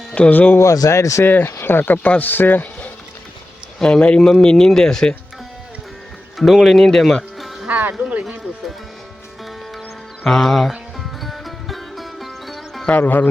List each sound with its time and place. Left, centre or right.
0.3 s speech: left
0.6 s speech: left
1.2 s speech: left
1.5 s speech: left
2.0 s speech: left
3.8 s speech: centre
6.3 s speech: centre
7.7 s speech: right
10.2 s speech: centre
10.7 s music: centre
13.0 s speech: left